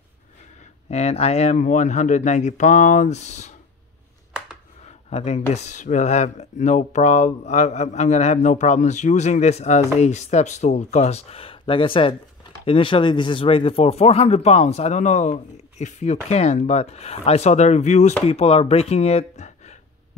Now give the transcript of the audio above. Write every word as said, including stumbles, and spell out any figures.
And I am one hundred ninety pounds. I think this will have no problem. I'm gonna have no problems using this as a step stool because, like I said, initially this is rated for four hundred pounds. I don't know if you can, but I saw the reviews. People are breaking it.